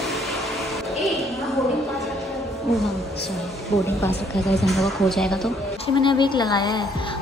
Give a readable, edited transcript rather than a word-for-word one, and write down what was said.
ओ हाँ sorry, boarding pass रखा है गाइस, हम लोग का खो जाएगा तो। मैंने अभी एक लगाया है।